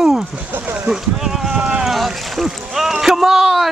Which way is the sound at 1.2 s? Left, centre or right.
Centre.